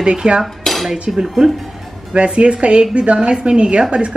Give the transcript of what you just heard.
देखिए आप, इलायची बिल्कुल वैसी है, इसका एक भी दाना इसमें नहीं गया, पर इसका।